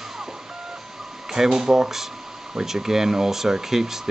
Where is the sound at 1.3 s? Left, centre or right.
Centre.